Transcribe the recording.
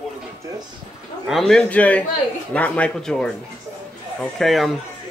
I'm MJ, not Michael Jordan. Okay, I'm.